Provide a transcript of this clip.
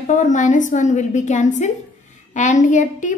Power minus 1 will be cancelled, and here t